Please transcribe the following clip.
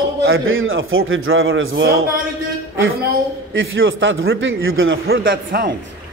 I've been a forklift driver as well. Somebody did. I don't know. If you start ripping, you're gonna hear that sound.